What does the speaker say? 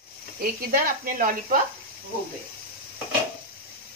एक इधर अपने लॉलीपॉप हो गए।